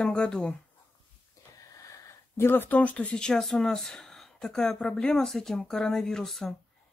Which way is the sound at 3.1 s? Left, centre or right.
Centre.